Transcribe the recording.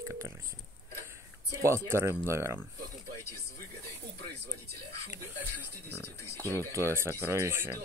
Который сидит под вторым номером. Крутое сокровище.